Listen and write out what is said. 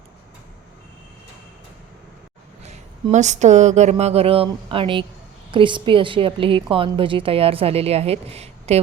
मस्त गरमागरम आणि क्रिस्पी अशी आपली ही कॉर्न भजी तयार झालेली आहेत. ते.